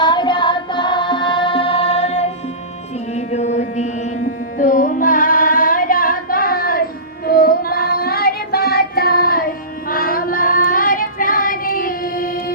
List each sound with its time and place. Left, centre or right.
0.0 s music: centre
3.2 s mantra: left
4.5 s music: left
7.3 s child singing: left